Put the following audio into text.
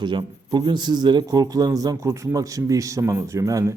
Hocam. Bugün sizlere korkularınızdan kurtulmak için bir işlem anlatıyorum. Yani